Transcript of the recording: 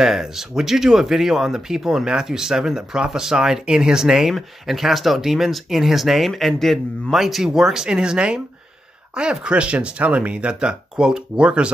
Says, would you do a video on the people in Matthew 7 that prophesied in his name and cast out demons in his name and did mighty works in his name? I have Christians telling me that the, quote, workers